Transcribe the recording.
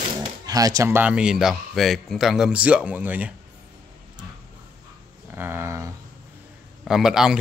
230.000 đồng về chúng ta ngâm rượu mọi người nhé. Mật ong.